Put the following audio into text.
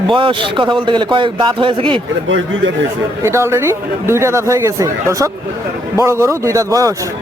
বয়স কথা বলতে গেলে কয়েক দাঁত হয়েছে কি? এটা বয়স দুই দাঁত হয়েছে। এটা অলরেডি দুইটা দাঁত হয়ে গেছে। দর্শক, বড় গরু, দুই দাঁত বয়স।